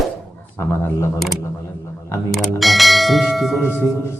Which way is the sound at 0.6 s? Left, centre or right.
Left.